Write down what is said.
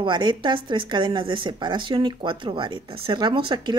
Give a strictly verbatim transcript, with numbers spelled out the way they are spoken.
Varetas, tres cadenas de separación y cuatro varetas. Cerramos aquí.